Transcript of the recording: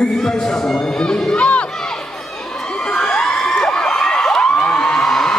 Move your face out of the way, do we?